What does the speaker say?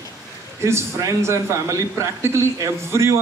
His friends and family, practically everyone.